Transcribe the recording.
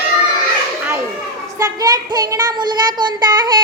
आई. सगळ्यात ठेंगणा मुलगा कोणता आहे?